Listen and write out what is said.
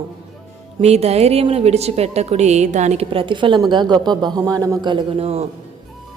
మీ ధైర్యమును విడిచిపెట్టకుడి, దానికి ప్రతిఫలముగా గొప్ప బహుమానము కలుగును.